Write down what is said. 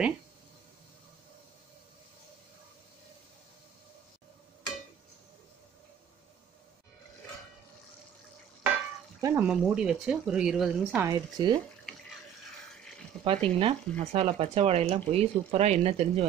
இப்போ நம்ம மூடி வச்சு ஒரு 20 நிமிஷம் ஆயிடுச்சு. இப்போ பார்த்தீங்கன்னா மசாலா பச்சை வாடையெல்லாம் போய் சூப்பராக எண்ணெய் தெரிஞ்சு.